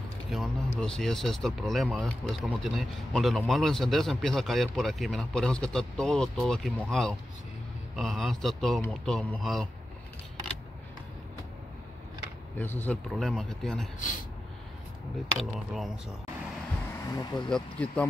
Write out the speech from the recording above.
¿Qué onda? Pero sí es este el problema, ¿eh? ¿Ves cómo tiene? Donde nomás lo encendés empieza a caer por aquí, mira. Por eso es que está todo aquí mojado. Sí. Ajá, está todo mojado. Ese es el problema que tiene. Ahorita lo vamos a... Bueno, pues ya quitamos.